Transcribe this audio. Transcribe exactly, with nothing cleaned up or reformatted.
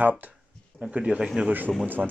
Habt, dann könnt ihr rechnerisch fünfundzwanzig.